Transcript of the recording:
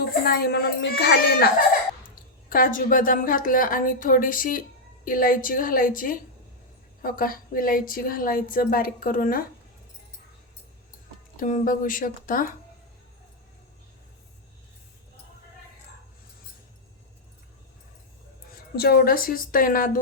तूप नाही म्हणून मी घालेना. काजू बदाम घातलं आणि थोडीशी इलायची घालायची. हो का, इलायची घालायचं बारीक करून, तुम्ही बघू शकता. जेवढं शिजतंय ना.